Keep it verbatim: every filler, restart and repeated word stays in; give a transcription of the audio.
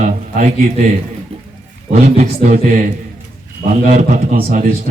హాకీతే Olympics తోటే బంగారు పతకం సాధించిన.